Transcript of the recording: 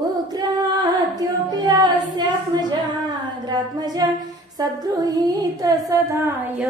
उग्रात्योऽप्यस्यात्मजा ग्रात्मजा सद्गृहीत सदा.